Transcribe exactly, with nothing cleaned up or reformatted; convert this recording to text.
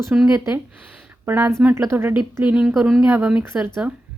पुसून घेते, पण आज म्हटलं थोडं डीप क्लिनिंग करून घ्यावं मिक्सरचं.